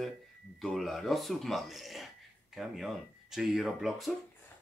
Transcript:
Dolarosów mamy. Kamion. Czyli Robloxów?